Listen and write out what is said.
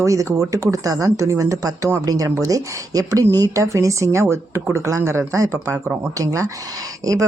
இதுக்கு ஒட்டு கொடுத்தா தான் துணி வந்து பத்தும். அப்படிங்கிறபோது எப்படி நீட்டாக ஃபினிஷிங்காக ஒட்டு கொடுக்கலாங்கிறது தான் இப்போ பார்க்குறோம். ஓகேங்களா? இப்போ.